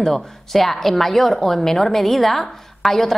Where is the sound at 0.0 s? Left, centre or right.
Centre.